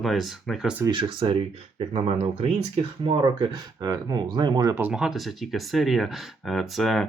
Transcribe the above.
Одна із найкрасивіших серій, як на мене, українських марок. Ну, з нею може позмагатися тільки серія. Це.